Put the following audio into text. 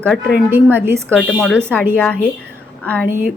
ट्रेंडिंगमधली skirt model sari आहे आणि.